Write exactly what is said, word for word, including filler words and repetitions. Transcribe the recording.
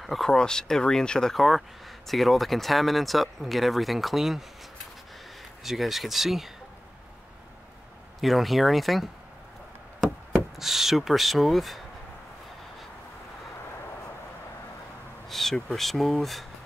Across every inch of the car to get all the contaminants up and get everything clean. As you guys can see, you don't hear anything. Super smooth. Super smooth.